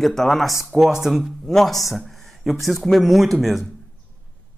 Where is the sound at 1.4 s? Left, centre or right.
Centre.